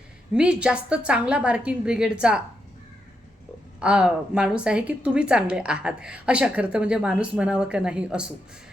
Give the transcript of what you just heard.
मी जास्त चांगला बार्किंग ब्रिगेडचा माणूस आहे की तुम्ही चांगले आहात, अशा खरं तर म्हणजे माणूस म्हणावं का नाही असो.